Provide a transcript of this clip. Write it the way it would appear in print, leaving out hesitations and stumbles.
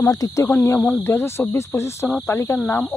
আমাৰ তৃতীয়খন নিয়ম হ'ল 2024-25 চনৰ তালিকাৰ নাম।